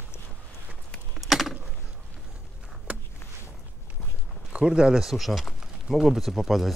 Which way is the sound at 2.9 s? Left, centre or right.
Right.